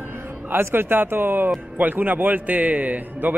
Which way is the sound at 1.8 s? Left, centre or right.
Right.